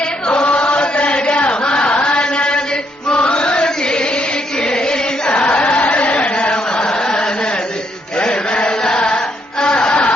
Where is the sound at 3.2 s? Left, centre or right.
Left.